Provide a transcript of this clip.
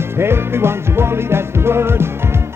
Everyone's a Wally, that's the word.